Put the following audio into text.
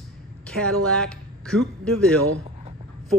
Cadillac Coupe de Ville.